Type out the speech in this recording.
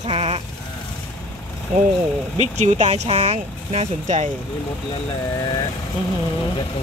ค้า โอ้บิ๊กจิ๋วตาช้างน่าสนใจ มีหมดแล้วแหละ อือหือ